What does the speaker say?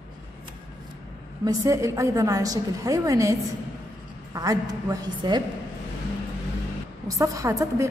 مسائل أيضا على شكل حيوانات، عد وحساب، وصفحة تطبيقية.